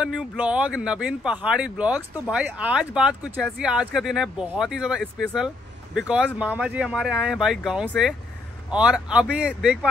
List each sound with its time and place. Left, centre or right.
0.0 s speech: centre